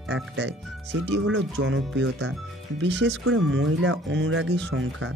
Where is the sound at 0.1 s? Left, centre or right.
Right.